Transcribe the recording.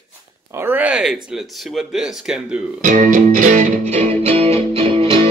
Alright, let's see what this can do.